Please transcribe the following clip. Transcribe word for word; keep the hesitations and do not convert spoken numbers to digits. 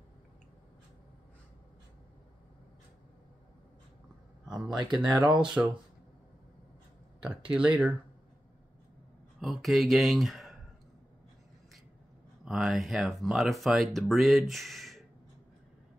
I'm liking that also. Talk to you later. Okay, gang. I have modified the bridge.